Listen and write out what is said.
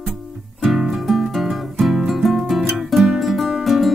(no speech)